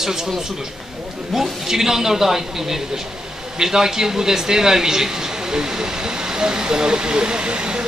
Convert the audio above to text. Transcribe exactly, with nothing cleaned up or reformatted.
Söz konusudur. Bu iki bin on dörde ait bir veridir. Bir dahaki yıl bu desteği vermeyecektir.